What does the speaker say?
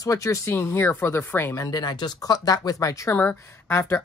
That's what you're seeing here for the frame. And then I just cut that with my trimmer after.